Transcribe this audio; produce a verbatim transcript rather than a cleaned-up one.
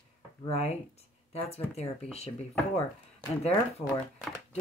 right? That's what therapy should be for. And therefore,